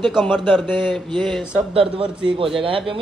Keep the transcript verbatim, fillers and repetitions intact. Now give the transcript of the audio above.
कमर दर्द है, ये सब दर्द वर्द ठीक हो जाएगा। यहाँ पे।